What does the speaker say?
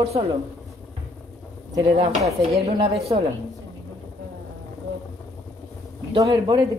Solo. Se le da, o sea, se hierve una vez sola. 15 minutos cada dos. Dos hervores de